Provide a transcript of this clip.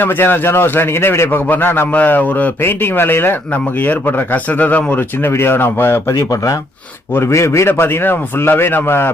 நம்ம சேனல் ஜனோஸில் இன்றைக்கி என்ன வீடியோ பார்க்க போறோம்னா, நம்ம ஒரு பெயிண்டிங் வேலையில் நமக்கு ஏற்படுற கஷ்டத்தை தான் ஒரு சின்ன வீடியோ நான் பதிவு பண்ணுறேன். ஒரு வீடை பார்த்தீங்கன்னா நம்ம ஃபுல்லாகவே நம்ம